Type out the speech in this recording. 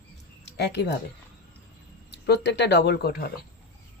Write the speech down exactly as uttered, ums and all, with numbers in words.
একইভাবে প্রত্যেকটা double coat হবে।